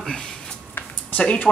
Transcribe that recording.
So each one